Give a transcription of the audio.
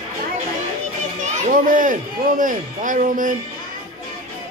Roman, Roman, bye, Roman.